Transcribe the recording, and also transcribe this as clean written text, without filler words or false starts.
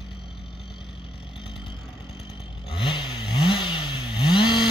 (no speech)